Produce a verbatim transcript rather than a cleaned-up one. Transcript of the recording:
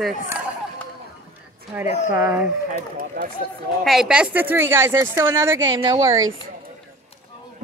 Six. Tied at five. Hey, best of three, guys. There's still another game. No worries.